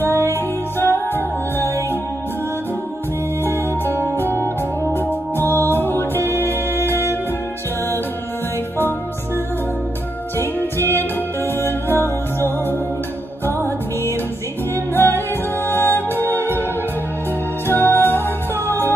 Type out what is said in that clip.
Tay giá lạnh ướt mềm, ô đêm chờ người phóng sương, chinh chiến từ lâu rồi, có niềm riêng hãy ước cho tôi.